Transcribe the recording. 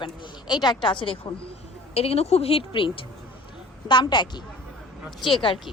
এটা একটা আছে দেখুন, এটা কিন্তু খুব হিট প্রিন্ট, দামটা একই, চেক আর কি।